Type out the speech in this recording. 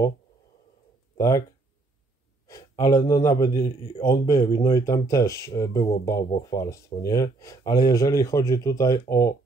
Tak? Ale no nawet on był, no i tam też było bałwochwalstwo, nie? Ale jeżeli chodzi tutaj o